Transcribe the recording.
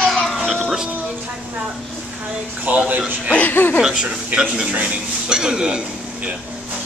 Burst. College and computer certification training, stuff like that. Yeah.